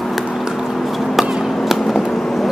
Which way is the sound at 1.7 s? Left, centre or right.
Centre.